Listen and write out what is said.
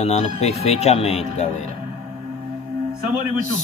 Funcionando perfeitamente, galera. Samori, muito.